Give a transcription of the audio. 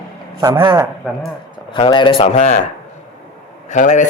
35 35 ครั้งแรกได้35ครั้งแรกได้